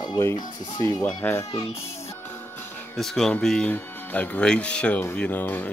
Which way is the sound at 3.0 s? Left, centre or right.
Centre.